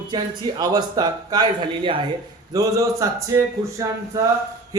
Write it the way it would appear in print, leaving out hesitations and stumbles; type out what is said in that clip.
खुर्च्यांची अवस्था काय झालेली आहे. जवळजवळ 700 खुर्च्यांचा हे.